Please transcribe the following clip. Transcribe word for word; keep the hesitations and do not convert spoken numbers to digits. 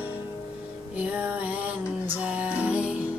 You and I.